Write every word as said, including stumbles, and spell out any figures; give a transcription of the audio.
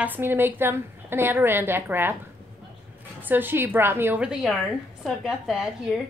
Asked me to make them an Adirondack wrap. So she brought me over the yarn. So I've got that here.